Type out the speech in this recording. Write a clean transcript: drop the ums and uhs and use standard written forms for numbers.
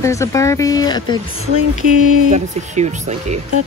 There's a Barbie, a big slinky. That is a huge slinky.